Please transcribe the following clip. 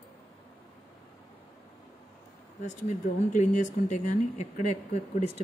First మీరు brown clean చేసుకుంటే కానీ ఎక్కడ ఎక్కువ ఎక్కువ డిస్టర్బ్.